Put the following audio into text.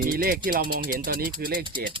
มีเลขที่เรามองเห็นตอนนี้คือเลข7